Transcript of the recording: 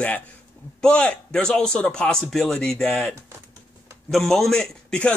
That. But there's also the possibility that the moment, because